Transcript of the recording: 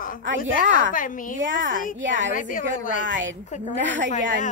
Was that out by me? Yeah, it was a good ride. No, yeah,